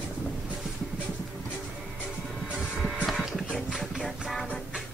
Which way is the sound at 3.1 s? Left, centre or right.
Centre.